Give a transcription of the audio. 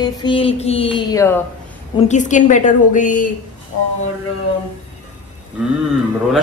Feel कि उनकी skin better हो गई और रोना।